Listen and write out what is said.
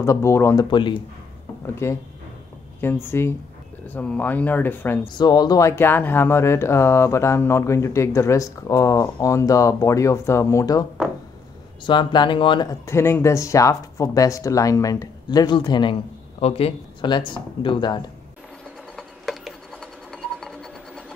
The bore on the pulley. Okay, you can see there's a minor difference. So although I can hammer it, but I'm not going to take the risk on the body of the motor. So I'm planning on thinning this shaft for best alignment, little thinning. Okay, so let's do that.